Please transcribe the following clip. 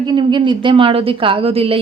ನಿಮಗೆ ನಿದ್ದೆ ಮಾಡೋದಕ್ಕೆ ಆಗೋದಿಲ್ಲ.